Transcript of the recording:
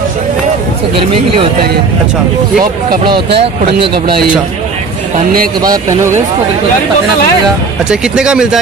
तो गर्मी के लिए होता है ये। अच्छा, सॉफ्ट कपड़ा होता है, कॉटन का कपड़ा है ये। अच्छा। पहनने के बाद पहनोगे इसको बिल्कुल पसीना छूटेगा। अच्छा, कितने का मिलता है?